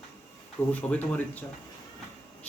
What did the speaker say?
প্রভু সবই তোমার ইচ্ছা।